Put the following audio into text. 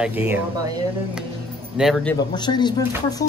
Again. My enemy. Never give up. Mercedes-Benz car full.